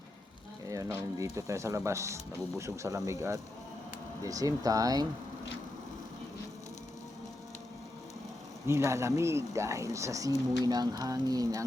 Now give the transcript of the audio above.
Kaya no, dito tayo sa labas, nabubusog sa lamig at the same time nilalamig dahil sa simoy ng hangin. Ang